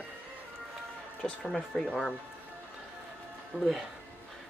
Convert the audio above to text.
Just for my free arm. Blech.